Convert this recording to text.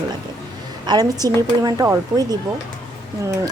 লাগে। আর আমি চিনির পরিমাণটা অল্পই দিব।